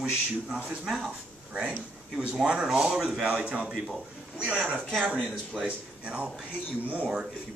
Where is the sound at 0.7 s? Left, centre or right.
Centre.